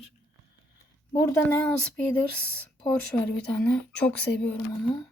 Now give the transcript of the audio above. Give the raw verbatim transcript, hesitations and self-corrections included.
Burada Neon Speeders Porsche var bir tane. Çok seviyorum onu.